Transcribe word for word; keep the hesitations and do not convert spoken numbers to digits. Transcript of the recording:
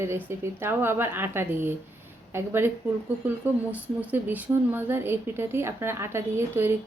Recipe, তাও আবার আটা দিয়ে। একবারে ফুলকো ফুলকো মুসমুসে ভীষণ মজার এই পিঠাটি আপনারা আটা দিয়ে তৈরি।